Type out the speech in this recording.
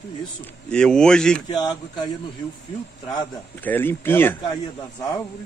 Isso. E hoje... Porque a água caía no rio filtrada. Caía limpinha. Ela caía das árvores.